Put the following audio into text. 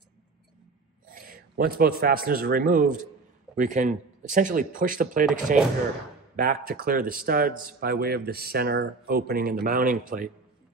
Once both fasteners are removed, we can essentially push the plate exchanger back to clear the studs by way of the center opening in the mounting plate.